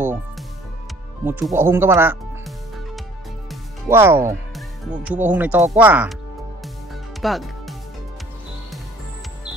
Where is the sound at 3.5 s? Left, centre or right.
Centre.